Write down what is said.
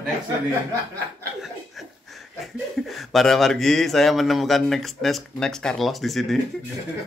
Next ini. Para wargi, saya menemukan next Carlos di sini.